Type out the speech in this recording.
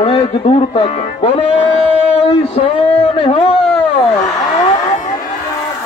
دور تک۔ بولے سو نہال۔